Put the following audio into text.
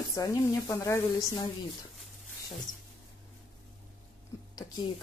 Они мне понравились на вид. Сейчас. Такие.